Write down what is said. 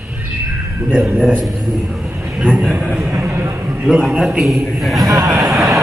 Udah beres ini. Lu nggak ngerti.